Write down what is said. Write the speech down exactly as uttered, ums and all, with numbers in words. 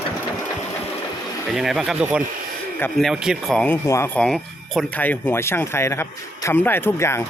เป็นยังไงบ้างครับทุกคนกับแนวคิดของหัวของคนไทยหัวช่างไทยนะครับทำได้ทุกอย่าง